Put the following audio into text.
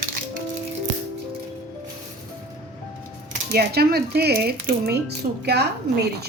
याच्यामध्ये तुम्ही सुक्या मिरची.